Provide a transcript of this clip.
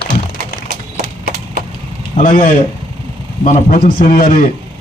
అలాగే మన పోచన శ్రీని గారి.